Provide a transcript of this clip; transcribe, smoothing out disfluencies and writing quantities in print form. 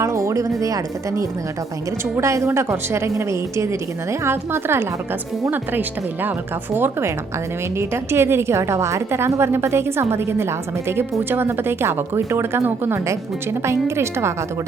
ആൾ ഓടി വന്ന് ഇതേ അടുക്ക തന്നെ ഇരുന്ന് കേട്ടോ. ഭയങ്കര ചൂടായതുകൊണ്ടാണ് കുറച്ച് നേരം ഇങ്ങനെ വെയിറ്റ് ചെയ്തിരിക്കുന്നത്. അത് മാത്രമല്ല, അവൾക്ക് ആ സ്പൂൺ അത്ര ഇഷ്ടമില്ല, അവൾക്ക് ആ ഫോർക്ക് വേണം. അതിന് വേണ്ടിയിട്ട് ചെയ്തിരിക്കുക കേട്ടോ. വാരി തരാമെന്ന് പറഞ്ഞപ്പോഴത്തേക്കും സമ്മതിക്കുന്നില്ല. ആ സമയത്തേക്ക് പൂച്ച വന്നപ്പോഴത്തേക്ക് അവൾക്കും ഇട്ട് കൊടുക്കാൻ നോക്കുന്നുണ്ടേ. പൂച്ചേനെ ഭയങ്കര ഇഷ്ടമാകാത്ത.